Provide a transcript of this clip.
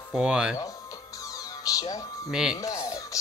4. Check. Mix.